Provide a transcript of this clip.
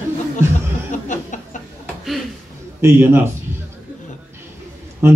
Ejja naf.